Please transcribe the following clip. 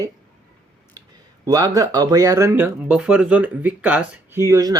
वाघ अभयारण्य buffer zone विकास ही योजना.